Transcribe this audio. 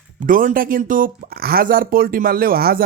ড্রোনটা কিন্তু হাজার পোল্টি মারলেও হাজার।